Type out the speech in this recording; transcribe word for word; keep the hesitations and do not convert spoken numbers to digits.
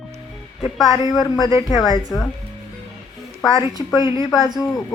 ते पारीवर मध्ये ठेवायचं. पारीची पहिली बाजू.